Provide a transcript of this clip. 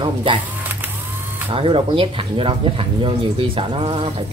Nó không chay. Đó, Hiếu đâu có nhét thẳng vô đâu, nhét thẳng vô nhiều khi sợ nó phải.